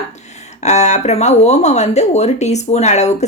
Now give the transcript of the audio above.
அப்புறமா ஓமம் வந்து 1 டீஸ்பூன் அளவுக்கு.